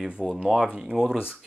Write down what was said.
Vivo 9, em outros